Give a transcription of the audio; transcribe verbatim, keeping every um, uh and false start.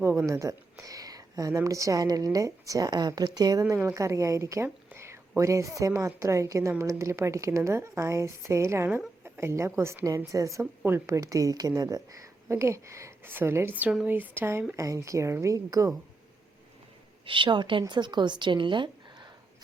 പോകുന്നത്. നമ്മുടെ ചാനലിന്റെ പ്രത്യേകത നിങ്ങൾക്കറിയായിരിക്കാം. ഒരു എസ്സേ മാത്രമായിരിക്കും നമ്മളിതിൽ പഠിക്കുന്നത്. ആ എസ്സേയിലാണ് എല്ലാ ക്വസ്റ്റ്യൻ ആൻസേഴ്സും ഉൾപ്പെടുത്തിയിരിക്കുന്നത്. Okay, so let's don't waste time and here we go. Short answer ക്വസ്റ്റ്യനിൽ.